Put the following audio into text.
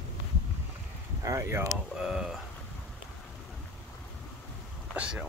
All right, y'all. I